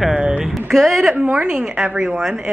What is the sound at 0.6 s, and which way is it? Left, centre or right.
Speech, centre.